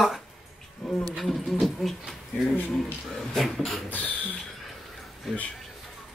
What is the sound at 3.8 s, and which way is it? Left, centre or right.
Speech, left.